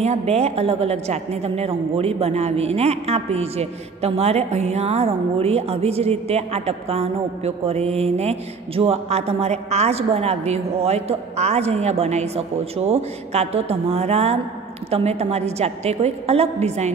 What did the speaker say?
અહીંયા બે અલગ અલગ જાતની તમને રંગોળી બનાવીને આપી છે. તમારે અહીંયા રંગોળી આવી જ રીતે આ ટપકાનો ઉપયોગ કરીને જો આ તમારે આ જ બનાવવી હોય તો આ જ અહીંયા બનાવી શકો છો, કાં તો તમે તમારી જાતે કોઈક અલગ ડિઝાઇન.